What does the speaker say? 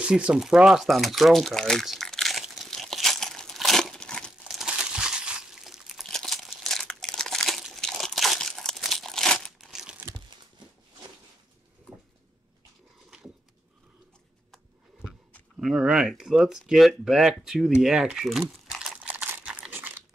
See some frost on the chrome cards. All right, let's get back to the action.